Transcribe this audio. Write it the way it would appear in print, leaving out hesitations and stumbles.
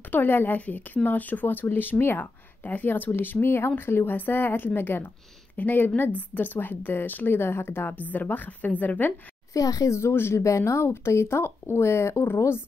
هبطوا عليها العافية كيف ما غتشوفوا غتولي شميعه، العافية غتولي شميعه، ونخليوها ساعة المكانة. هنايا البنات درت واحد شليضه هكذا بالزربه، خفن زربن، فيها خيزو وجلبانه وبطيطه والروز.